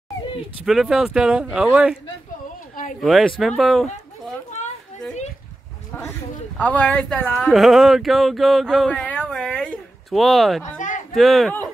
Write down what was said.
Tu peux le faire, Stella? Ah ouais? Ouais, c'est même pas haut. Ah ouais, Stella. Go, go, go, go. Ah ouais, ah ouais. 3, 2.